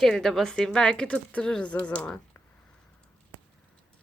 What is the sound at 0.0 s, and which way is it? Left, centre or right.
A woman's voice, centre.